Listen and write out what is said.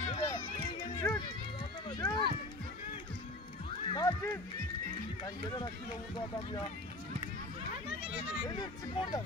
Çık. Çık. Sakin. Ben gene rakibe vurdu adam ya. Emir çık oradan.